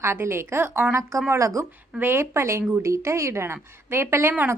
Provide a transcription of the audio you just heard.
അതിലേക്ക് ഉണക്കമുളകും വേപ്പലയും കൂടിയിട്ട് ഇടണം. വേപ്പലയും.